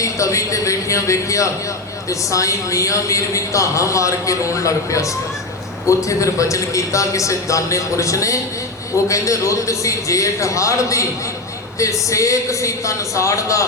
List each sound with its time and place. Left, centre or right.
0.0 s a man's voice: left